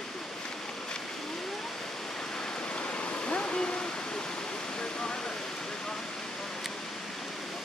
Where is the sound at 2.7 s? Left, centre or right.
Left.